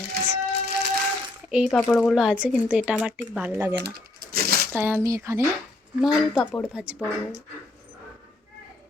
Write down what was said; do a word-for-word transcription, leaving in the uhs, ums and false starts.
এই পাঁপড়গুলো আছে, কিন্তু এটা আমার ঠিক ভালো লাগে না, তাই আমি এখানে নল পাঁপড় ভাজবো।